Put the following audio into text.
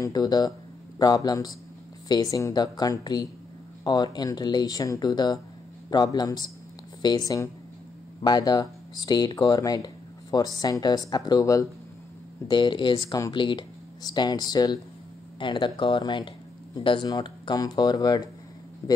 To the problems facing the country or in relation to the problems facing by the state government for center's approval, there is complete standstill and the government does not come forward.